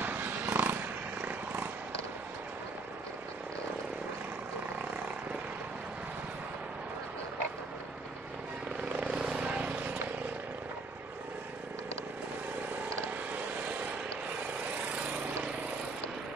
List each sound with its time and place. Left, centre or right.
0.0 s a sound: right
1.2 s purr: right
9.1 s vehicle: centre
9.4 s vehicle: right